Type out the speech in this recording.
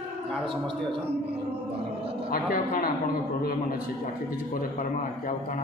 ଗାଁର ସମସ୍ତେ ଅଛନ୍। ଆଗକେ ଆଉ କାଣା ଆପଣଙ୍କ ପ୍ରୋବ୍ଲେମ୍ ମାନେ ଅଛି? ଆଗକେ କିଛି କରିପାରମା, ଆଗକେ ଆଉ କାଣା?